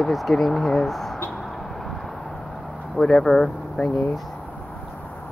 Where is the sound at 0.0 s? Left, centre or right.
Centre.